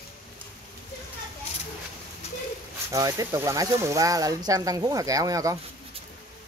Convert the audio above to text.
Rồi tiếp tục là mã số 13 là linh sam Tân Phú hạt gạo nha con.